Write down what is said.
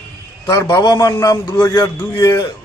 তার বাবা মার নাম 2002-এ।